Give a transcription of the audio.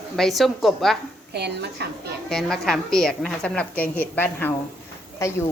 ใบส้มกบอะ แทนมะขามเปียก แทนมะขามเปียกนะคะสำหรับแกงเห็ดบ้านเฮาถ้าอยู่